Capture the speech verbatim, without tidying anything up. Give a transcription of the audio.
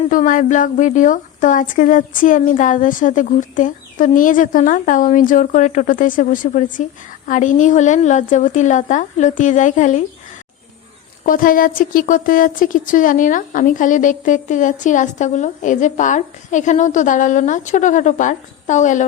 To my blog video. তো আজকে যাচ্ছি আমি দাদার সাথে ঘুরতে। তো নিয়ে যেত না, তাও আমি জোর করে টোটোতে এসে বসে পড়েছি। আর ইনি হলেন লজ্জাবতী লতা, লতিয়ে যায় খালি। কোথায় যাচ্ছে, কি করতে যাচ্ছে কিচ্ছু জানি না, আমি খালি দেখতে দেখতে যাচ্ছি রাস্তাগুলো। এই যে পার্ক, এখানেও তো দাঁড়ালো না, ছোটোখাটো পার্ক, তাও এলো।